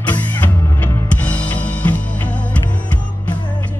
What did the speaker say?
하루도 빠질.